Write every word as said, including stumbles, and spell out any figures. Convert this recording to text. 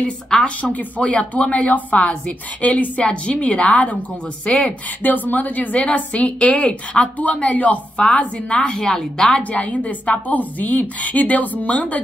Eles acham que foi a tua melhor fase, eles se admiraram com você. Deus manda dizer assim: ei, a tua melhor fase na realidade ainda está por vir. E Deus manda